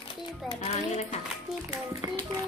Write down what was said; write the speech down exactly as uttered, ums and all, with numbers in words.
อ่านี่เลยค่ะ Blend.